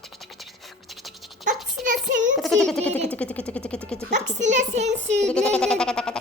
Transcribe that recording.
Bak Sıla senin tüylerin. Bak Sıla senin tüylerin.